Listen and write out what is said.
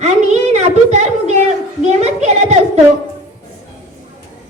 आणि नातू तर गेमच खेळत असतो.